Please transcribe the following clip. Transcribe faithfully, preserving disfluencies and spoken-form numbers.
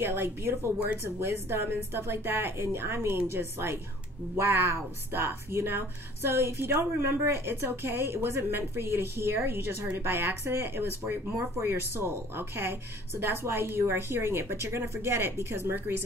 Get like beautiful words of wisdom and stuff like that. And I mean, just like wow stuff, you know? So if you don't remember it, it's okay. It wasn't meant for you to hear. You just heard it by accident. It was for more for your soul, okay? So that's why you are hearing it, but you're gonna forget it because Mercury's